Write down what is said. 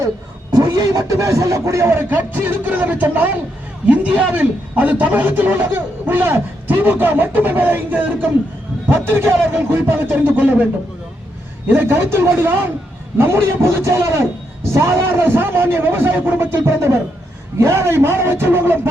பொய்யை மட்டுமே சொல்லக்கூடிய ஒரு கட்சி இருக்கிறது என்று சொன்னால் இந்தியாவில் அது தமிழகத்தில் உள்ள திமுக மட்டும் என்பதை இங்கே இருக்கும் பத்திரிகையாளர்கள் குறிப்பாக தெரிந்து கொள்ள வேண்டும். இதை கருத்தில் கொண்டுதான் நம்முடைய பொதுச் செயலாளர் சாதாரண சாமானிய விவசாய குடும்பத்தில் பிறந்தவர், ஏழை மாணவ செல்வங்களும்.